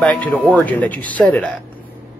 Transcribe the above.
Back to the origin that you set it at.